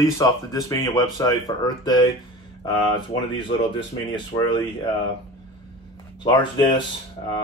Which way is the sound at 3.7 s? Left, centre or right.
Centre.